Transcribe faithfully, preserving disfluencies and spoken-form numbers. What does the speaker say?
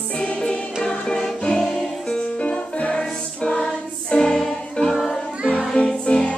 Sitting on a gate, the first one said, "Good night."